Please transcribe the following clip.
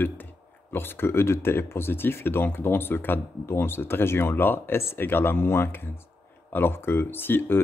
T. Lorsque E de T est positif, et donc dans ce cas, dans cette région-là, S égale à moins 15. Alors que si E